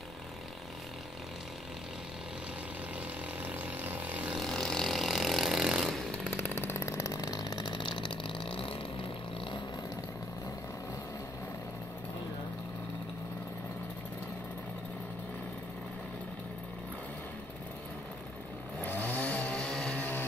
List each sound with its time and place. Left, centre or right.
3.4 s vehicle: right
4.4 s vehicle: centre
6.1 s chainsaw: centre
6.4 s chainsaw: left
6.9 s chainsaw: left
18.8 s chainsaw: left
19.5 s vehicle: centre
20.0 s vehicle: left